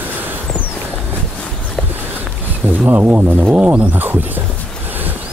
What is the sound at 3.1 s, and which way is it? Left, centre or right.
Speech, right.